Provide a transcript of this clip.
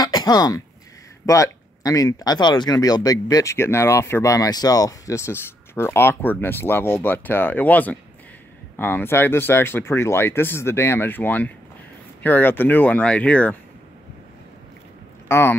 But, I mean, I thought it was going to be a big bitch getting that off there by myself, just as for awkwardness level, but it wasn't. This is actually pretty light. This is the damaged one. Here I got the new one right here.